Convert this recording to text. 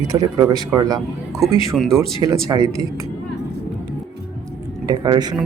ভিতরে প্রবেশ করলাম। খুবই সুন্দর ছিল চারিদিক। ডেকোরেশন।